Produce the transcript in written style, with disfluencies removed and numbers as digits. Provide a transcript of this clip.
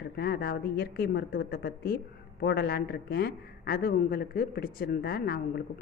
இருக்கேன். அதாவது இயற்கை மருத்துவத்தை பற்றி போடலான் இருக்கேன். அது உங்களுக்கு பிடிச்சிருந்தா நான் உங்களுக்கு.